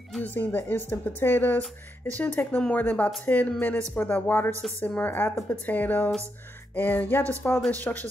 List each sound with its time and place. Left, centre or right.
0.2 s speech: left